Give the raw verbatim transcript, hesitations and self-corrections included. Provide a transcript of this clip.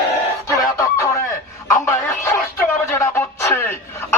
এতক্ষণে আমরা স্পষ্টভাবে যেটা বুঝছি।